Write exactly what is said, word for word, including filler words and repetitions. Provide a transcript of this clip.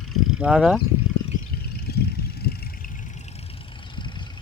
బాగా.